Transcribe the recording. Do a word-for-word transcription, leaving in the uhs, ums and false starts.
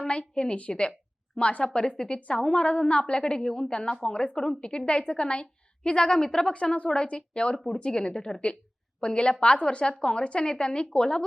नाही हे निश्चित आहे. मग अशा परिस्थितीत शाहू महाराजांना आपल्याकडे घेऊन त्यांना काँग्रेसकडून तिकीट द्यायचं का नाही, ही जागा मित्रपक्षांना सोडायची, यावर पुढची गणिते ठरतील. पण गेल्या पाच वर्षात काँग्रेसच्या नेत्यांनी कोल्हापूर.